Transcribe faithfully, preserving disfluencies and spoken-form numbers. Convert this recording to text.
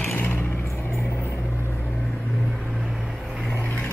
(no speech)